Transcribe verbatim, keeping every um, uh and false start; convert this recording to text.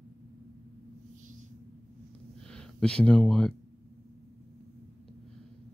But you know what?